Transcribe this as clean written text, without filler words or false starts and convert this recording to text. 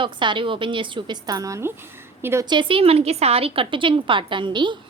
ఒకసారి ఓపెన్ చేసి చూపిస్తాను అని. ఇది వచ్చేసి మనకి శారీ కట్టు చెంగు పార్ట్ అండి.